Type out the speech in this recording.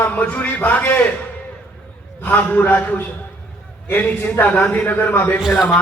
મજૂરી ભાગે ભાગવું રાખ્યું છે. એની ચિંતા ગાંધીનગરમાં બેઠેલા.